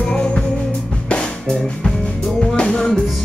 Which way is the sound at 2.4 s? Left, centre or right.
Centre.